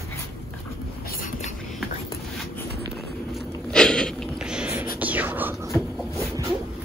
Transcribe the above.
귀여워.